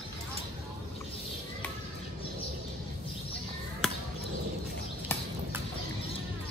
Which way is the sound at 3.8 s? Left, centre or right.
Centre.